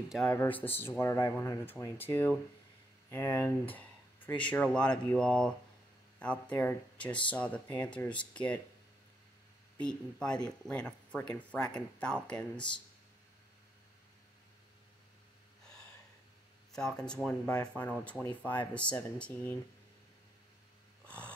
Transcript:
Divers, this is Water Dive 122, and pretty sure a lot of you all out there just saw the Panthers get beaten by the Atlanta frickin' frackin' Falcons. Falcons won by a final of 25-17.